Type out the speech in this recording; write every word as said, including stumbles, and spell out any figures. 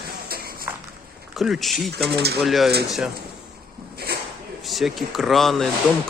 Ключі там он валяються. Всякі крани, дом.